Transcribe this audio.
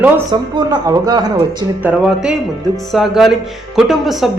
సంపూర్ణ అవగాహన వచ్చిన తర్వాతే ముందుకు సాగాలి. కుటుంబ సభ్యులు.